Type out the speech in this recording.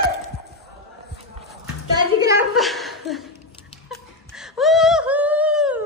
Tá de gravar. Uhul!